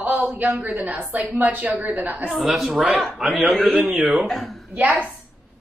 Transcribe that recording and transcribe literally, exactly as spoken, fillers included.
All younger than us, like much younger than us. No, that's right. I'm younger than you. Yes.